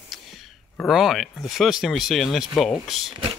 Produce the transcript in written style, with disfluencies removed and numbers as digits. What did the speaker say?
Right, the first thing we see in this box